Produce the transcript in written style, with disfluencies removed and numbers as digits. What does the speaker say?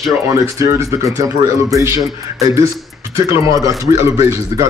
On the exterior, this is the contemporary elevation, and this particular model got three elevations. They got